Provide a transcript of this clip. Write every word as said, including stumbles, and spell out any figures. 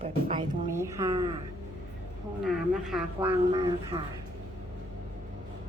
เปิดไฟตรงนี้ค่ะ ห้องน้ำนะคะกว้างมากค่ะ